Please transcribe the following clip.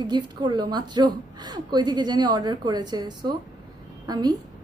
Gift করলো মাত্র, কই থেকে জানি অর্ডার করেছে। সো আমি